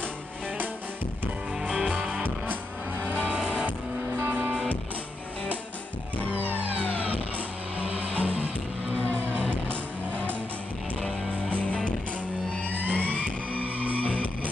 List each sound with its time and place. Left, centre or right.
1.8 s music: right
3.3 s music: centre
4.3 s music: right
7.8 s music: right
8.9 s music: left
11.0 s music: centre
11.5 s music: left
12.9 s music: left